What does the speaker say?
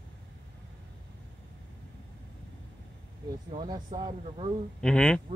Yeah, see on that side of the road,